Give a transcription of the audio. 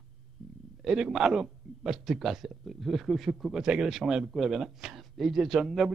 এরকম আরো পার্থক্য আছে, সূক্ষ্ম কথা গেলে সময় করবে না। এই যে চন্দ্রাবলী।